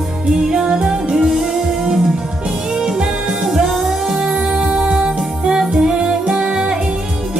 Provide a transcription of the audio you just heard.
彩る。今は果てない。